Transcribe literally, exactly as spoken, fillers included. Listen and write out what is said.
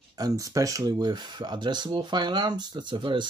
And especially with addressable fire alarms, that's a very